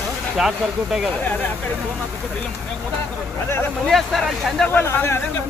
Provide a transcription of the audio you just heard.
Short circuit ಆಗ್ಯದ. ಮನೆ sir, ಅಲ್ಲಿ.